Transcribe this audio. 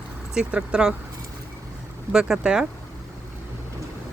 В цих тракторах БКТ.